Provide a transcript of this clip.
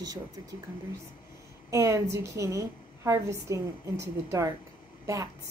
Short for cucumbers. And zucchini, harvesting into the dark. Bats.